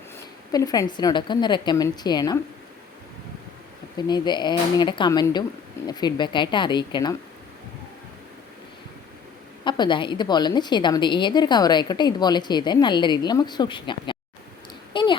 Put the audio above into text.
പിന്നെ ഫ്രണ്ട്സിനോടൊക്കെ ഒന്ന് റെക്കമെൻഡ് ചെയ്യണം. പിന്നെ ഇത് നിങ്ങളുടെ കമൻറ്റും ഫീഡ്ബാക്കായിട്ട് അറിയിക്കണം. അപ്പോൾ ഇതാ ഇതുപോലെ ഒന്ന് ചെയ്താൽ മതി. ഏതൊരു കവറായിക്കോട്ടെ, ഇതുപോലെ ചെയ്താൽ നല്ല രീതിയിൽ നമുക്ക് സൂക്ഷിക്കാം. ഇനി.